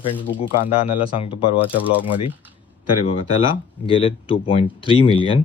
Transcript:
Friends, Buggu कांदा आणायला सांगतो परवाच्या ब्लॉगमध्ये. तर हे बघा, त्याला गेले 2.3 मिलियन.